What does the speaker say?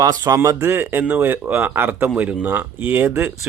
ആ സ്വമദ് എന്ന് അർത്ഥം വരുന്ന ഏത്